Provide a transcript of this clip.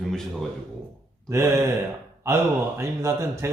젊으셔가지고. 네. 아유, 아닙니다. 하여튼 제가.